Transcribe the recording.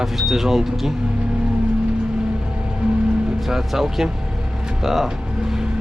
Trafić te rządki. I całkiem. Tak.